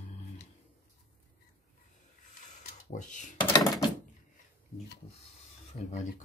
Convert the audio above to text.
Ouais. Du coup, elle va aller.